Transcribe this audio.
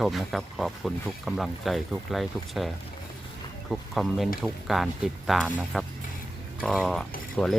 ชมนะครับ ขอบคุณทุกกำลังใจทุกไลค์ทุกแชร์ ทุกคอมเมนต์ทุกการติดตามนะครับ ก็ตัวเลข